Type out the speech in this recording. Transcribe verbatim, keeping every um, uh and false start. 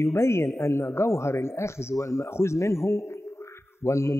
يبين أن جوهر الأخذ والمأخوذ منه. والمن.